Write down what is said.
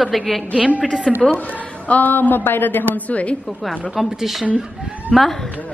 Of the game pretty simple. म बाहिर देखाउँछु है को को हाम्रो कम्पिटिसनमा।